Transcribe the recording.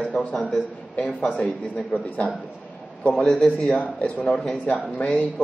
Causantes en fasciitis necrotizantes. Como les decía, es una urgencia médico.